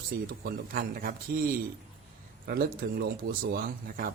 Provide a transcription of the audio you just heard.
FC ทุกคนทุกท่านนะครับ ที่ ระลึกถึงหลวงปู่สวงนะครับ